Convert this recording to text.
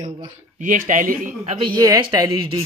ये स्टाइलिश, अबे ये है स्टाइलिश डी।